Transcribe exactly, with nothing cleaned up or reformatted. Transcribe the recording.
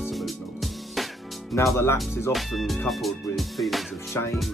Absolute nonsense. Now, the lapse is often coupled with feelings of shame.